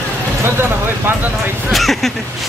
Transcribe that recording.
कतिजना हो? पाँचजना हो।